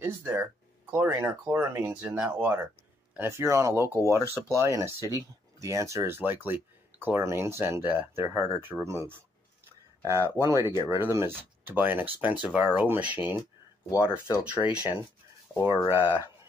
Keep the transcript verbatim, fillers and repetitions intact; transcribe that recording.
Is there chlorine or chloramines in that water? And if you're on a local water supply in a city, the answer is likely chloramines, and uh, they're harder to remove. Uh, one way to get rid of them is to buy an expensive R O machine, water filtration, or uh,